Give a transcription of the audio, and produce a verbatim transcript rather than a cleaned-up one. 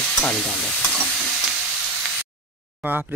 पानी डाल देते हैं। आप।